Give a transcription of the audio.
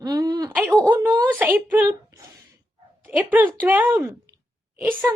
Ay oo no, sa April 12. Isang